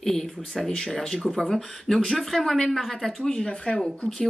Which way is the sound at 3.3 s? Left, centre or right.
Left.